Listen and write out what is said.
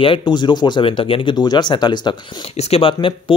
2047 तक, यानी कि 2047 तक। इसके बाद में।